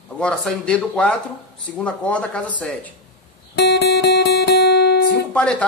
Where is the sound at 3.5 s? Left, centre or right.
Left.